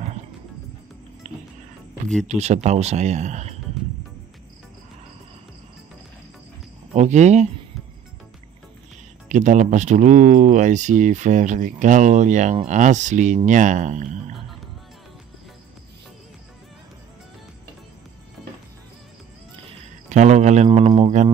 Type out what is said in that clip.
Begitu setahu saya. Oke, kita lepas dulu IC vertikal yang aslinya. Kalau kalian menemukan